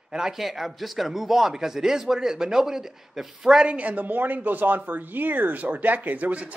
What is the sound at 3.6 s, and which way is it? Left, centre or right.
Speech, right.